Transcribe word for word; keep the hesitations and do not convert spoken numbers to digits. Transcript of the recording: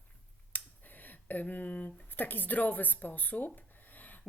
W taki zdrowy sposób.